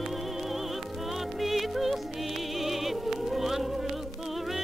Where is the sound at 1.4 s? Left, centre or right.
Centre.